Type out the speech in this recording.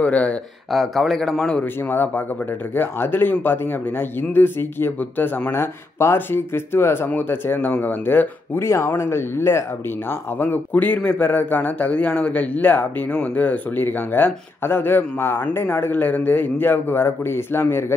ஒரு கவலைக்கிடமான ஒரு விஷயமாக தான் பார்க்கப்பட்டுருக்கு. அதுலேயும் பார்த்தீங்க அப்படின்னா இந்து, சீக்கிய, புத்த, சமண, பார்சி, கிறிஸ்துவ சமூகத்தை சேர்ந்தவங்க வந்து உரிய ஆவணங்கள் இல்லை அப்படின்னா அவங்க குடியுரிமை பெறறதுக்கான தகுதியானவர்கள் இல்லை அப்படின்னு வந்து சொல்லியிருக்காங்க. அதாவது அண்டை நாடுகளில் இருந்து இந்தியாவுக்கு வரக்கூடிய இஸ்லாமியர்கள்